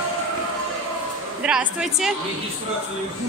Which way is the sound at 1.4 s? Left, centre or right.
Centre.